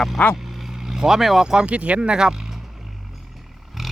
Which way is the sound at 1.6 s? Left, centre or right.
Right.